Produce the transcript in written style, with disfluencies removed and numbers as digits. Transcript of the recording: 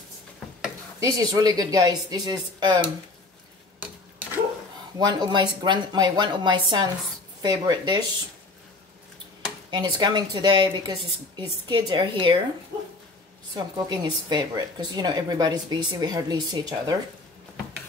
This is really good, guys. This is one of my son's favorite dish, and it's coming today because his kids are here. So I'm cooking his favorite because, you know, everybody's busy. We hardly see each other.